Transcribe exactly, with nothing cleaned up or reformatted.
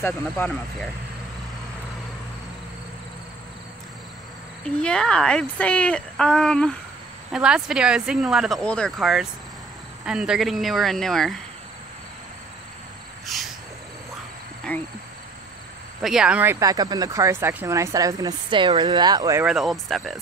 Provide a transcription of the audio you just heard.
Says on the bottom of here. Yeah, I'd say um, my last video I was digging a lot of the older cars, and they're getting newer and newer. All right. But yeah, I'm right back up in the car section when I said I was gonna stay over that way where the old stuff is.